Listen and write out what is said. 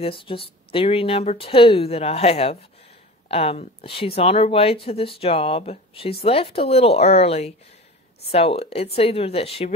This is just theory number 2 that I have. She's on her way to this job. She's left a little early, so it's either that she